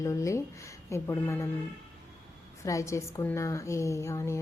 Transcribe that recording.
వెల్లుల్లి. ఇప్పుడు మనం ఫ్రై చేసుకున్న ఈ ఆనియన్.